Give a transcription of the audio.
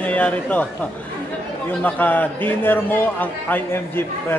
Nangyayari to. Yung maka-dinner mo ang IMG.